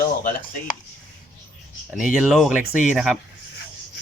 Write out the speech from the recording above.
Galaxy อันนี้ Yellow Galaxy นะครับ